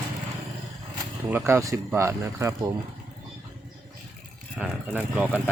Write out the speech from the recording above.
ถุงละ 90 บาทนะครับผม ก็นั่งกรอกกันไป